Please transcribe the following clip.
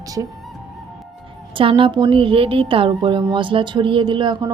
চানা পনির ready, তার উপরে মশলা ছড়িয়ে দিল এখন।